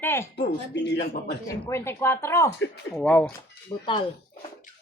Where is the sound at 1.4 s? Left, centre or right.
Centre.